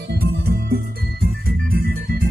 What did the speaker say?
(no speech)